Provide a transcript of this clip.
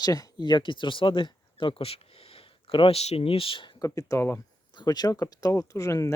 І якість розсади також краще, ніж капітала. Хоча капітала теж не.